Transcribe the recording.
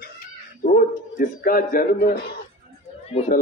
तो जिसका जन्म मुसलमान।